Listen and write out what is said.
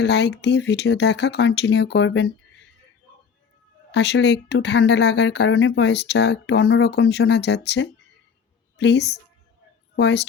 Like দিয়ে video দেখা continue করবেন। আসলে একটু ঠান্ডা লাগার কারণে ভয়েসটা একটু অন্যরকম শোনা যাচ্ছে, প্লিজ ভয়েসটা।